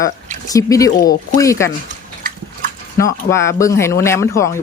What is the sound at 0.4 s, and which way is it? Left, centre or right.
Speech, centre.